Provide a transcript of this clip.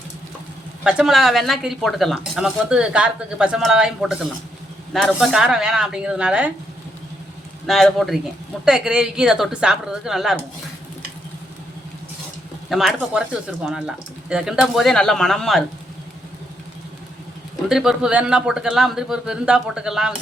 பச்சை மிளகா வேணால் கீறி போட்டுக்கலாம். நமக்கு வந்து காரத்துக்கு பச்சை மிளகாயும் போட்டுக்கலாம். நான் ரொம்ப காரம் வேணாம் அப்படிங்கிறதுனால நான் இதை போட்டிருக்கேன். முட்டை கிரேவிக்கு இதை தொட்டு சாப்பிட்றதுக்கு நல்லாயிருக்கும். நம்ம அடுப்பை குறைச்சி வச்சுருக்கோம். நல்லா இதை கிண்டும் போதே நல்லா மணமாக இருக்கும். முந்திரி பருப்பு வேணும்னா போட்டுக்கலாம், முந்திரி பருப்பு இருந்தால் போட்டுக்கலாம்.